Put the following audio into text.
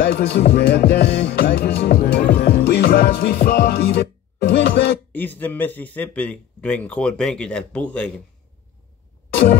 Life is a rare thing. Life is a rare thing. We rise, we fall, even went back. Eastern Mississippi drinking cold banking, that's bootlegging.